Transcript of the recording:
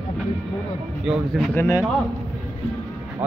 Jo, wir sind drinnen.